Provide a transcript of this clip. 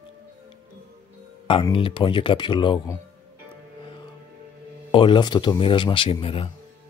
Αν λοιπόν για κάποιο λόγο όλο αυτό το μοίρασμα σήμερα